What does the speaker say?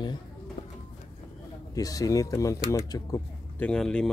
Di sini teman-teman cukup dengan 5